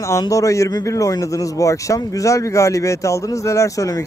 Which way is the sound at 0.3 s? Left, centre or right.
Left.